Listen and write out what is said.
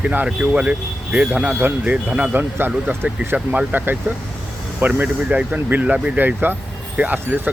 RTOवाले दे धनाधन, दे धनाधन चालूच असते. खिशात माल टाकायचं, परमिट बी द्यायचं आणि बिल्ला बी द्यायचा. हे असले.